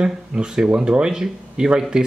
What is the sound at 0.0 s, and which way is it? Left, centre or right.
Speech, centre.